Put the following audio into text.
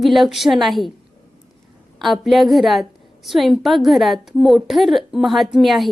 विलक्षण आहे. आपल्या घरात स्वयंपाकघरात मोठं महात्म्य आहे.